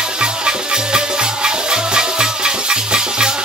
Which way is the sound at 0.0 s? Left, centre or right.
Right.